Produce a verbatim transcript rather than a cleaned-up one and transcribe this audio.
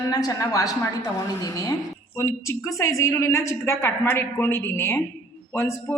ಚೆನ್ನಾಗಿ ವಾಶ್ ಮಾಡಿ ತೊಗೊಂಡಿದ್ದೀನಿ. ಒಂದು ಚಿಕ್ಕ ಸೈಜ್ ಈರುಳ್ಳಿನ ಚಿಕ್ಕದಾಗಿ ಕಟ್ ಮಾಡಿ ಇಟ್ಕೊಂಡಿದ್ದೀನಿ. ಒಂದು ಸ್ಪೂನ್.